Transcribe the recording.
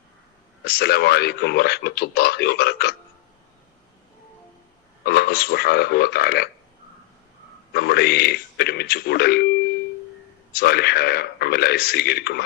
അസ്സലാമു അലൈക്കും വറഹ്മത്തുള്ളാഹി വബറകാതുഹു. അല്ലാഹു സുബ്ഹാനഹു വ തആല നമ്മുടെ ഈ ഒരുമിച്ച് കൂടൽ സാലിഹായ അമലായി സ്വീകരിക്കുമാറാകട്ടെ.